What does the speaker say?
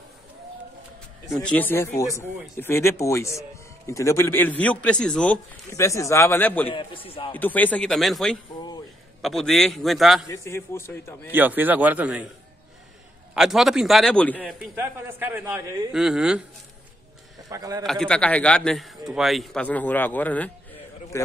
Não tinha esse reforço. Ele fez depois. Entendeu? Ele viu que precisou, que precisava, né, Boli? É, precisava. E tu fez isso aqui também, não foi? Foi. Pra poder aguentar. Esse reforço aí também. Aqui, ó, fez agora também. Aí tu falta pintar, né, Boli? É, pintar e fazer as carenagens aí. Uhum. É pra galera. Aqui tá carregado, né? Tu vai pra zona rural agora, né? É, agora.